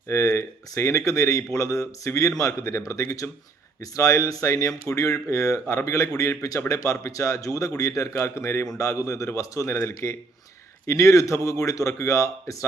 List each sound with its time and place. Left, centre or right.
0.1 s a man's voice: left
8.8 s speech: left